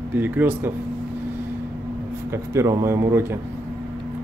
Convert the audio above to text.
перекрестков, как в первом моем уроке.